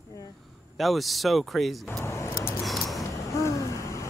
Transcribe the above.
Yeah. That was so crazy.